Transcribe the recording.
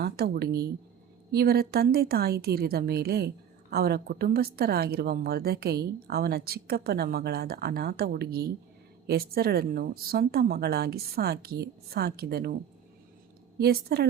ಅನಾಥ ಹುಡುಗಿ. ಇವರ ತಂದೆ ತಾಯಿ ತೀರಿದ ಮೇಲೆ ಅವರ ಕುಟುಂಬಸ್ಥರಾಗಿರುವ ಮೊರ್ದೆಕೈ ಅವನ ಚಿಕ್ಕಪ್ಪನ ಮಗಳಾದ ಅನಾಥ ಹುಡುಗಿ ಎಸ್ತೇರಳನ್ನು ಸ್ವಂತ ಮಗಳಾಗಿ ಸಾಕಿದನು. ಎಸ್ತೇರಳ.